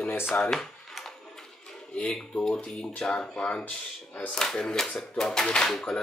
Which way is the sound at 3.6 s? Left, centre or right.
Left.